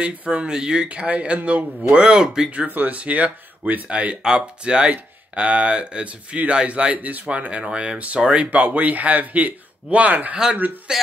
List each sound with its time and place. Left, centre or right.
0.0 s speech: right
2.5 s a man's voice: right
10.3 s a man's voice: right